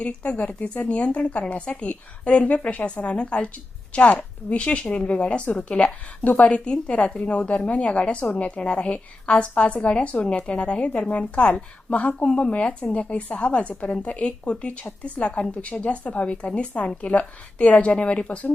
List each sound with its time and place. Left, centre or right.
0.0 s speech: left